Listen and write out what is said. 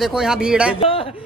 देखो यहाँ भीड़ है।